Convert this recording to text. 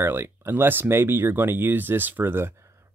Unless maybe you're going to use this for the